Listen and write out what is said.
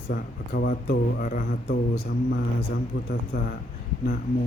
Tassa bhagavato arahato sammāsambuddhassa. Namo